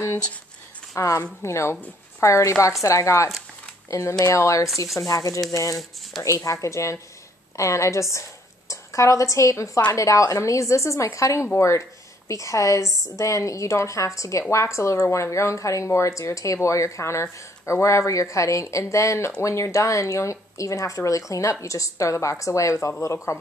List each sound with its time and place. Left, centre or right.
0.9 s speech: left
1.4 s speech: left
4.9 s speech: left
5.5 s a woman's voice: left